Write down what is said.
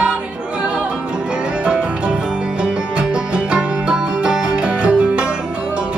And grow.